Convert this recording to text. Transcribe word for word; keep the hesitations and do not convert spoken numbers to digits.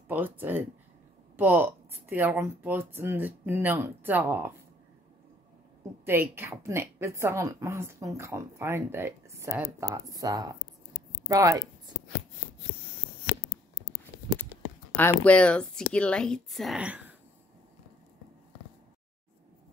button, but the alarm button has been knocked off. The cabinet was on, my husband can't find it, so that's that. Right. I will see you later.